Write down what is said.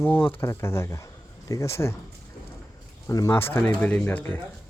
চমৎকার একটা জায়গা, ঠিক আছে? মানে মাঝখানে বিল্ডিং আর কি।